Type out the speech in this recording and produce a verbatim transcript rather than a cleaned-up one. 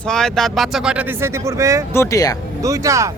ছয় দাঁত। বাচ্চা কয়টা দিছে ইতিপূর্বে? দুটিয়া। দুইটা।